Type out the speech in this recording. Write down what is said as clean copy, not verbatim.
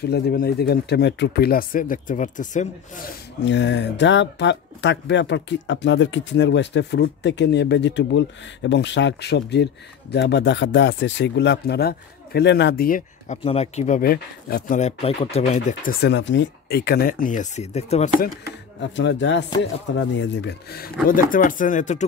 ফেলে দিবেন। এই দেখেন টমেটো পিল আছে, দেখতে পারতেছেন। যা থাকবে আপনাদের কিচেনের ওয়েস্টে, ফ্রুট থেকে নিয়ে ভেজিটেবল এবং শাক সবজির যা বা খাদা আছে সেগুলো আপনারা ফেলে না দিয়ে আপনারা কিভাবে আপনারা অ্যাপ্লাই করতে পারেন, দেখতেছেন আপনি এইখানে নিয়ে এসেছি, দেখতে পাচ্ছেন। আপনারা যা আছে আপনারা নিয়ে নেবেন। তো দেখতে পাচ্ছেন এতটুকু।